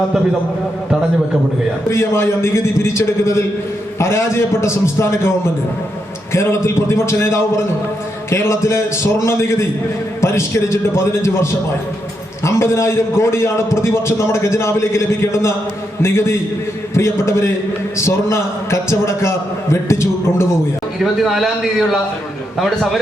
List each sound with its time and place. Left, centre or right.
1.9 s a man's voice: left
6.3 s a man's voice: left
12.5 s a man's voice: left
21.0 s a man's voice: centre